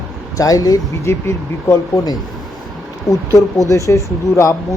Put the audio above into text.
চাইলে বিজেপির বিকল্প নেই। উত্তরপ্রদেশে শুধু রাম।